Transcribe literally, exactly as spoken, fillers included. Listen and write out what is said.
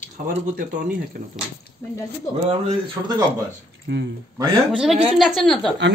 খাবারের প্রতি এত অনীহা কেন তোমার? ছোট থেকে অভ্যাস। হুম। ভাইয়া কিছু যাচ্ছেন না তো।